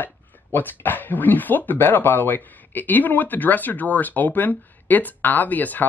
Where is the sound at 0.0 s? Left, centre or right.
Left.